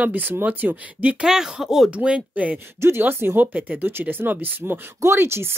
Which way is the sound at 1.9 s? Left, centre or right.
Right.